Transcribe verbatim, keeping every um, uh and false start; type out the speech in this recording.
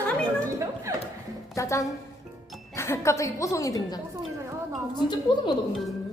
짜잔. 갑자기 뽀송이 등장. 뽀송이 아, 나 진짜 뽀송하다 근데 오늘.